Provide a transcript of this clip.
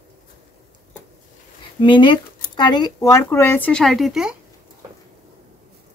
Meenakari work রয়েছে শাড়িটিতে।